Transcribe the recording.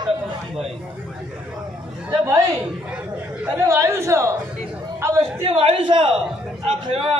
ભાઈ, તે ભાઈ તમે વાયુ છો, આ વસ્તી વાયુ છે, આ ખરા.